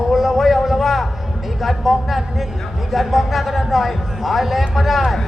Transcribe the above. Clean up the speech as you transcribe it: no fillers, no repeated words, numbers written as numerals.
ละเว้ยเอาละว่า มีการมองหน้านิดมีการมองหน้ากันหน่อยหายแรงมาได้